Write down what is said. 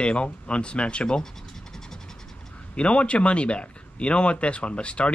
Table on Smashable. You don't want your money back. You don't want this one, but starting.